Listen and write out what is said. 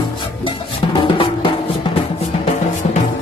(no speech)